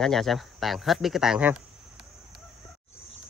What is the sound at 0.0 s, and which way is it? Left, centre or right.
Speech, centre.